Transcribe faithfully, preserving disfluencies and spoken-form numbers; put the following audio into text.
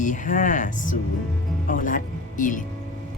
ห้าสิบ Aorus Elite.